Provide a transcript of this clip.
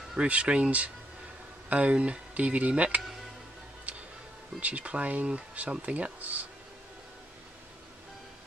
Roofscreen's own DVD mech, which is playing something else.